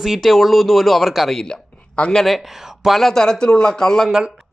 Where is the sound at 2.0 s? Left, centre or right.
Centre.